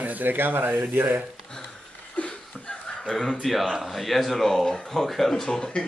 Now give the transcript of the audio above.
La telecamera deve dire. Benvenuti a Jesolo Poker.